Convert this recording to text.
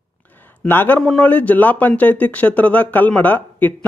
ನಾಗರಮುನ್ನೋಳಿ ಜಿಲ್ಲಾ ಪಂಚಾಯಿತಿ ಕ್ಷೇತ್ರದ ಕಲ್ಮಡ, ಇಟ್ನಾಳ.